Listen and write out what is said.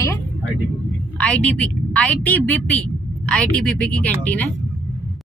ITBP की canteen है।